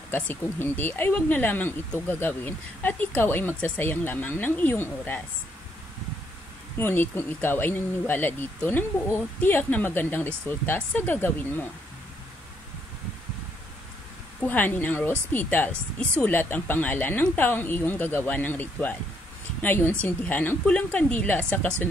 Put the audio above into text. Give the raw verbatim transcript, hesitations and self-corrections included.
Kasi kung hindi ay wag na lamang ito gagawin at ikaw ay magsasayang lamang ng iyong oras. Ngunit kung ikaw ay naniniwala dito ng buo, tiyak na magandang resulta sa gagawin mo. Kuhanin ang rose petals, isulat ang pangalan ng taong iyong gagawa ng ritual. Ngayon, sindihan ang pulang kandila sa kasunod.